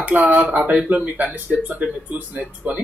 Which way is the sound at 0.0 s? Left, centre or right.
Right.